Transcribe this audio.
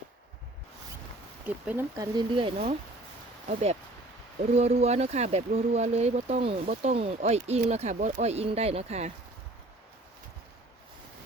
เก็บไปนำกันเรื่อยๆ เนาะ เอาแบบรัวๆ เนาะค่ะ แบบรัวๆ เลย บ่ต้องอ้อยอิงเนาะค่ะ บ่อ้อยอิงได้เนาะค่ะ